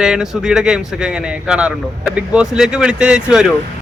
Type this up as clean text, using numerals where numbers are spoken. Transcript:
രേണുസുധിയുടെ games ഒക്കെ എങ്ങനെ കാണാറുണ്ടോ? ബിഗ് ബോസിലേക്ക് വിളിച്ച ചേച്ചി വരുമോ?